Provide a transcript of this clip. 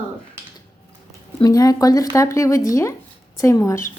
Міняє колір в теплій воді цей морж.